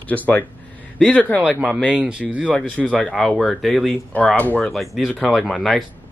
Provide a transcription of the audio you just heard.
Just like, these are kind of like my main shoes. These are like the shoes like I'll wear daily, or I will wear like, these are kind of like my nice.